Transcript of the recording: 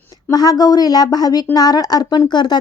महागौरीला भाविक नारळ अर्पण करतात.